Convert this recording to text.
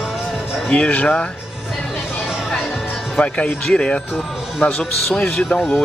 E já vai cair direto nas opções de download.